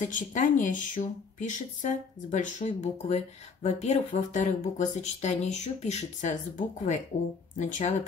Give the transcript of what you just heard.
Сочетание «щу» пишется с большой буквы. Во-первых, во-вторых, буква сочетания «щу» пишется с буквой «У». Начало.